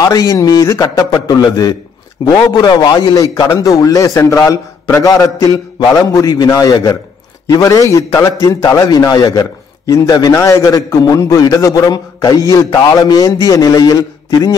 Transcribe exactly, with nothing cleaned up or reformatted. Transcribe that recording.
பாறையின் மீது கட்டப்பட்டுள்ளது. கோபுர வாயிலை கடந்து உள்ளே சென்றால் பிரகாரத்தில் வலம்புரி விநாயகர். இவரே இத்தலத்தின் தல விநாயகர். இந்த விநாயகருக்கு முன்பு இடதுபுறம் கையில் தாளமேந்திய நிலையில் திருஞ.